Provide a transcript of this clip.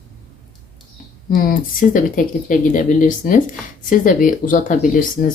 Siz de bir teklifle gidebilirsiniz. Siz de bir uzatabilirsiniz.